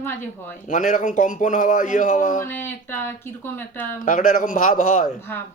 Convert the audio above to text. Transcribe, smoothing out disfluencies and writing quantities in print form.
মাঝে হয়। মানে এরকম কম্পন হওয়া, ইয়ে হওয়া, মানে একটা কিরকম একটা একটা এরকম ভাব হয়। ভাব।